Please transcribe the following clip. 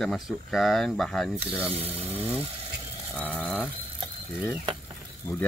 Kita masukkan bahan ni ke dalam ni. Okey. Kemudian.